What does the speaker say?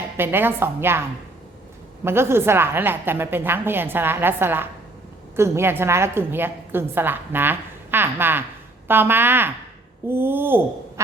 เป็นได้ทั้งสองอย่าง มันก็คือสระนั่นแหละ แต่มันเป็นทั้งพยัญชนะและสระ กึ่งพยัญชนะและกึ่งสระนะ อ่ะมา ต่อมา อู